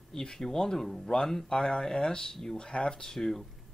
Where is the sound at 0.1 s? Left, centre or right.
Centre.